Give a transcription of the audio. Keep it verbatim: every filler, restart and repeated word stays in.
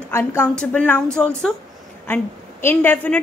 Uncountable nouns also, and indefinite.